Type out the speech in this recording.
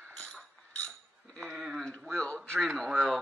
And we'll drain the oil.